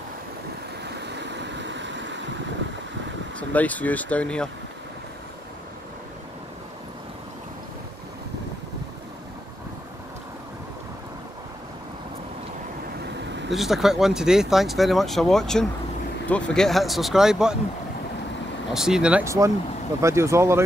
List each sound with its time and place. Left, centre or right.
0.8 s vehicle: right
3.3 s speech: centre
13.2 s vehicle: right
13.5 s speech: centre
18.7 s speech: centre